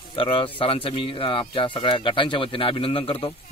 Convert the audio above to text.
तर सरांचं मी आमच्या सगळ्या गटांच्या वतीने अभिनंदन करतो.